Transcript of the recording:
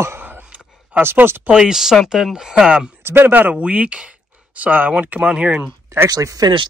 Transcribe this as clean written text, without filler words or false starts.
I was supposed to play something. It's been about a week, so I want to come on here and actually finish.